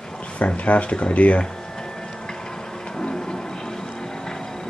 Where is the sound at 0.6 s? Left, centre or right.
Left.